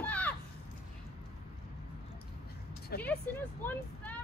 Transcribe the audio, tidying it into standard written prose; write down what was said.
Jason has one.